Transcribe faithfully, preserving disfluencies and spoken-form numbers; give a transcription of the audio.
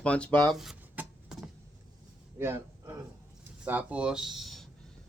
SpongeBob. Yan. Tapos,